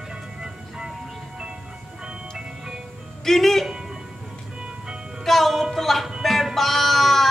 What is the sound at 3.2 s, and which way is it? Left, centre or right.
Speech, centre.